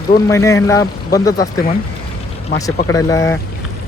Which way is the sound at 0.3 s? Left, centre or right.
Centre.